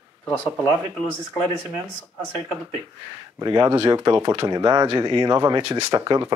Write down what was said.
Pela sua palavra e pelos esclarecimentos acerca do PEI. Obrigado, Diego, pela oportunidade e novamente destacando para